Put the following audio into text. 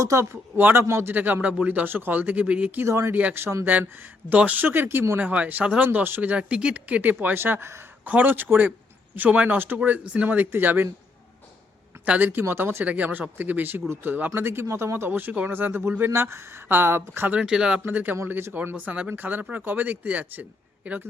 Word of mouth যেটাকে আমরা বলি, দর্শক হল থেকে বেরিয়ে কী ধরনের রিয়াকশন দেন, দর্শকের কি মনে হয়, সাধারণ দর্শকের যারা টিকিট কেটে পয়সা খরচ করে সময় নষ্ট করে সিনেমা দেখতে যাবেন তাদের কি মতামত, সেটাকে আমরা সবথেকে বেশি গুরুত্ব দেবো। আপনাদের কি মতামত অবশ্যই কমেন্ট বক্সে জানাতে ভুলবেন না। খাদানের ট্রেলার আপনাদের কেমন লেগেছে কমেন্ট বক্সে জানাবেন। খাদান আপনারা কবে দেখতে যাচ্ছেন এটাও কিন্তু।